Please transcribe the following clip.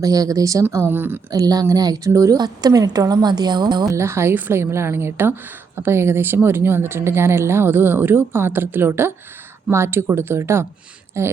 അപ്പോൾ ഏകദേശം എല്ലാം അങ്ങനെ ആയിട്ടുണ്ട്. ഒരു 10 മിനിറ്റോളം മതിയാവും. നല്ല ഹൈ ഫ്ലെയിമിലാണ് കേട്ടോ. അപ്പോൾ ഏകദേശം മൊരിഞ്ഞു വന്നിട്ടുണ്ട്. ഞാനെല്ലാം അത് ഒരു പാത്രത്തിലോട്ട് മാറ്റി കൊടുത്തു കേട്ടോ.